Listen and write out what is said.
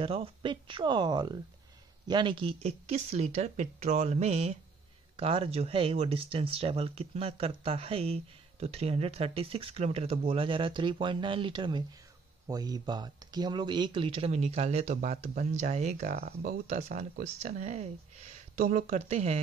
Of petrol, यानी कि 21 litre petrol में कार जो है वो डिस्टेंस ट्रेवल कितना करता है, तो 336 किलोमीटर। तो बोला जा रहा है 3.9 लीटर में। वही बात कि हम लोग 1 लीटर में निकाल ले तो बात बन जाएगा। बहुत आसान क्वेश्चन है, तो हम लोग करते हैं।